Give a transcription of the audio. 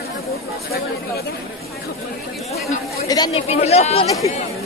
এতিয়া নিপিন্ধিলেও হ'ব নেকি?